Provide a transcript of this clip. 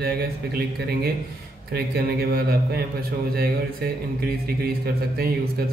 जाएगा। इस पर क्लिक करेंगे, क्लिक करने के बाद आपका यहाँ पर शो हो जाएगा और इसे इंक्रीज डिक्रीज कर सकते हैं, यूज़ कर।